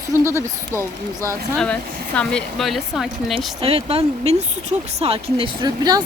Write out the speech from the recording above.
Turunda da bir slow'dum zaten. Evet, sen bir böyle sakinleştin. Evet, beni su çok sakinleştiriyor. Biraz.